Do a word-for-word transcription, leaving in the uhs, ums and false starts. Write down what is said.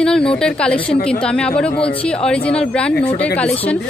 নোটের কালেকশন কিন্তু, আমি আবারও বলছি, অরিজিনাল ব্র্যান্ড নোটের কালেকশন।